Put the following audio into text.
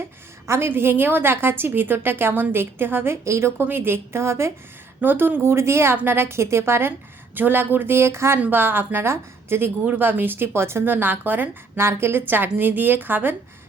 আমি ভেঙেও দেখাচ্ছি ভিতরটা কেমন দেখতে হবে, এইরকমই দেখতে হবে। নতুন গুড় দিয়ে আপনারা খেতে পারেন, ঝোলা গুড় দিয়ে খান, বা আপনারা যদি গুড় বা মিষ্টি পছন্দ না করেন নারকেলের চাটনি দিয়ে খাবেন।